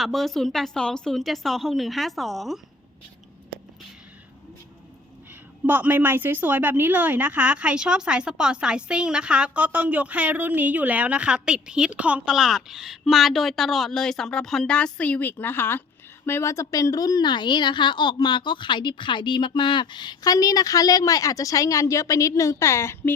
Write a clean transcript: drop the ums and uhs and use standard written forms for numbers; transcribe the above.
เบอร์ 0820726152 เบาะใหม่ๆ สวยๆ แบบนี้เลยนะคะ ใครชอบสายสปอร์ตสายซิ่งนะคะ ก็ต้องยกให้รุ่นนี้อยู่แล้วนะคะ ติดฮิตครองตลาดมาโดยตลอดเลยสำหรับ Honda Civic นะคะ ไม่ว่าจะเป็นรุ่นไหนนะคะ ออกมาก็ขายดิบขายดีมากๆ คันนี้นะคะเลขไมล์อาจจะใช้งานเยอะไปนิดนึงแต่มี